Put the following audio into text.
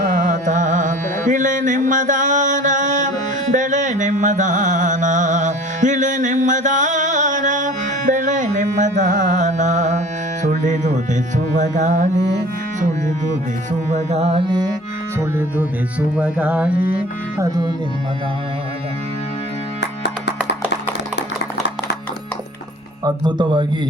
ಇಳೆ ನಿಮ್ಮ ದಾನ, ಬೆಳೆ ನಿಮ್ಮ ದಾನ, ಇಳೆ ನಿಮ್ಮ ದಾನ, ಬೆಳೆ ನಿಮ್ಮ ದಾನ. ಸುಳಿದು ಬೀಸುವ ಗಾಳಿ, ಸುಳಿದು ಬೀಸುವ ಗಾಳಿ, ಸುಳಿದು ಬೀಸುವ ಗಾಳಿ, ಅದು ನಿಮ್ಮ ದಾನ. ಅದ್ಭುತವಾಗಿ.